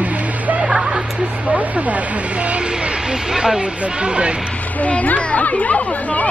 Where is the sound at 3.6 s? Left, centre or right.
Right.